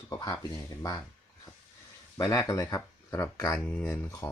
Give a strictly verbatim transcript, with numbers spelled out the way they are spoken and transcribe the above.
สุขภาพเป็นยังไงกันบ้างนะครับ ใบแรกกันเลยครับสำหรับการเงินของ